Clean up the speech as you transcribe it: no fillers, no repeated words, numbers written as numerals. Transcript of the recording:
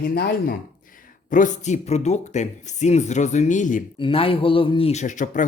Оригінально, прості продукти, всім зрозумілі. Найголовніше, що